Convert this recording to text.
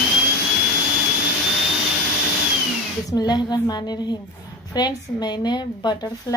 बिस्मिल्लाहिर्रहमानिर्रहीम। फ्रेंड्स, मैंने बटरफ्लाई।